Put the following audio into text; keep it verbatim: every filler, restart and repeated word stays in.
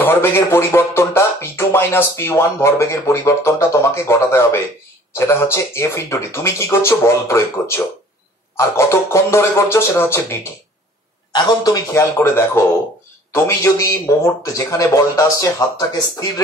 ভরবেগের পরিবর্তনটা P two minus P one, ভরবেগের পরিবর্তনটা তোমাকে ঘটাতে হবে, সেটা হচ্ছে F into D. তুমি কি করছো? বল প্রয়োগ করছো, আর কতক্ষণ ধরে করছো সেটা হচ্ছে ডিটি। এখন তুমি খেয়াল করে দেখো, তুমি যদি মুহূর্তে যেখানে বলটা আসছে হাতটাকে স্থির।